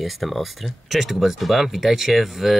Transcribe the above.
Jestem ostry. Cześć, tu Kuba z YouTube'a. Witajcie w